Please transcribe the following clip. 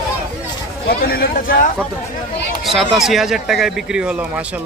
কত নিল চাচা? কত? 87,000 টাকায় বিক্রি হলো মাশাআল্লাহ।